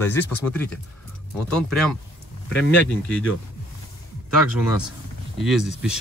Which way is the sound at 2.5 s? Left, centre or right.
Left.